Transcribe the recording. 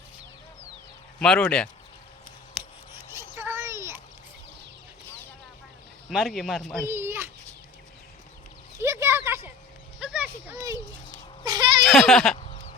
मार उड्या, मार की, मार मार.